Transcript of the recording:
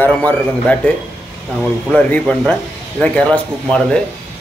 வேறு மாதிரி இருக்கும் அந்த பேட்டு. நான் உங்களுக்கு ஃபுல்லாக ரிவ்யூ பண்ணுறேன். இதுதான் கேரளா ஸ்கூப் மாடலு.